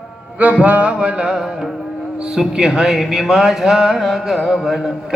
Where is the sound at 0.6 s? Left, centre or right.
Right.